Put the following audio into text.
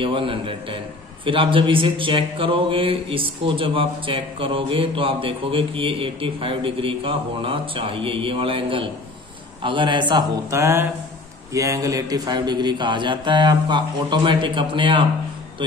110। फिर आप जब इसे चेक करोगे, इसको जब आप चेक करोगे तो आप देखोगे कि ये 85 डिग्री का होना चाहिए, ये वाला एंगल। अगर ऐसा होता है, ये एंगल 85 डिग्री का आ जाता है आपका ऑटोमेटिक अपने आप, तो।